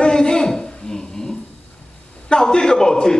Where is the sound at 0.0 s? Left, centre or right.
Centre.